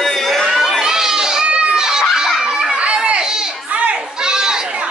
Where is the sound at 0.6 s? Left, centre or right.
Centre.